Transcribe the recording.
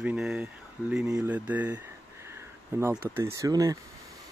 Vine liniile de înaltă tensiune.